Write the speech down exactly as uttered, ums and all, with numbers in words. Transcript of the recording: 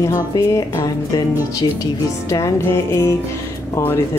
यहाँ पे, and then नीचे टीवी स्टैंड है एक, और इधर।